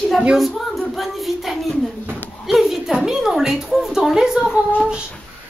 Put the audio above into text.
Il a besoin de bonnes vitamines. Les vitamines, on les trouve dans les oranges.